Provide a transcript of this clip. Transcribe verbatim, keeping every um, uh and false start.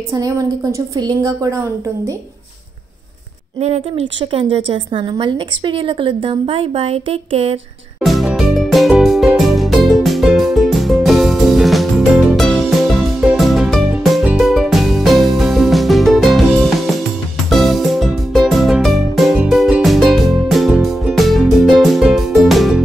అనేవి మనకి కొంచెం ఫిల్లింగ్గా కూడా ఉంటుంది. నేనైతే milk shake enjoy చేస్తున్నాను. మళ్ళీ నెక్స్ట్ వీడియోలో కలుద్దాం. Bye bye, take care.